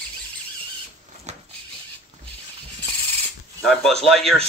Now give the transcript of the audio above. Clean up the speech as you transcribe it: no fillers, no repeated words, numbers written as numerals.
I'm Buzz Lightyear.